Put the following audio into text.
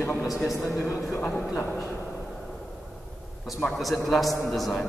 Wir haben das gestern gehört, für alle gleich. Das mag das Entlastende sein.